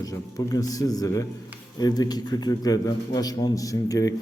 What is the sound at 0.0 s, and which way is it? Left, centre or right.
A man's voice, centre.